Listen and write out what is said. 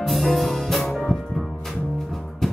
(no speech)